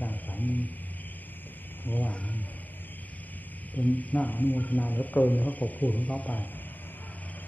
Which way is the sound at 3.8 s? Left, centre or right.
Left.